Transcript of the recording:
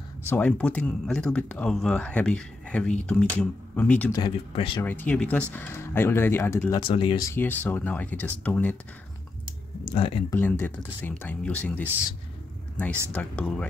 So I'm putting a little bit of heavy to medium, medium to heavy pressure right here because I already added lots of layers here. So now I can just tone it and blend it at the same time using this nice dark blue right.